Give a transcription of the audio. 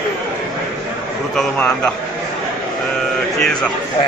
Brutta domanda. Chiesa.